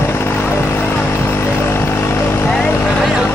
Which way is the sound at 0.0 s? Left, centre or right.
Left.